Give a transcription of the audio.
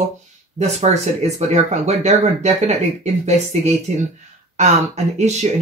This person is, but they're definitely investigating an issue in